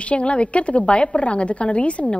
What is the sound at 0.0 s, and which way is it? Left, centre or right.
A man's voice, left.